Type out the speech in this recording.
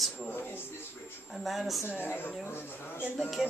School on Madison Avenue in the